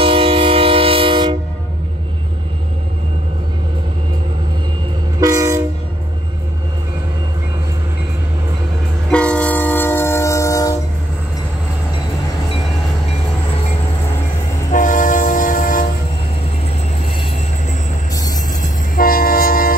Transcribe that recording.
(no speech)